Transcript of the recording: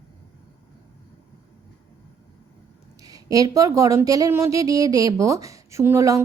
এরপর গরম তেলের মধ্যে দিয়ে দেব শুকনো লঙ্কা।